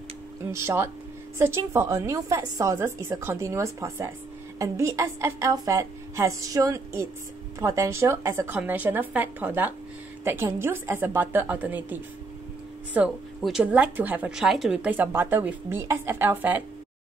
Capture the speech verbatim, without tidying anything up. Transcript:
In short, searching for a new fat sources is a continuous process, and B S F L fat has shown its potential as a conventional fat product that can use as a butter alternative. So, would you like to have a try to replace your butter with B S F L fat?